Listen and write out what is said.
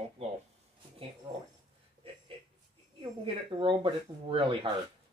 Won't go. You can't roll it. You can get it to roll, but it's really hard.